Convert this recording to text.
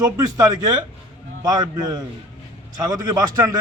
24 তারিখে সাগরদিঘি বাস স্ট্যান্ডে।